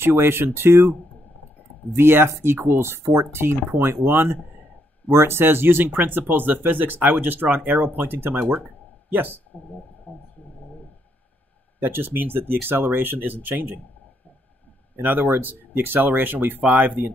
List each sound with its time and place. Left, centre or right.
0.0 s speech: right
2.0 s speech: right
3.8 s speech: right
8.6 s a sound: right
10.1 s speech: left
11.8 s speech: right
15.0 s speech: right